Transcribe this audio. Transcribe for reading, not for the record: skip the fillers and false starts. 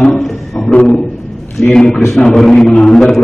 అప్పుడు నేను, కృష్ణ, భరణి, మన అందరు.